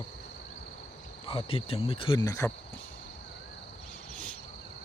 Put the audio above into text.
พระอาทิตย์ยังไม่ขึ้นนะครับ